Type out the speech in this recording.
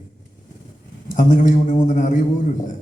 അന്ന് നിങ്ങൾ ഈ ഉണ്ണിമുകുന്ദനെ അറിയ പോലുമില്ല.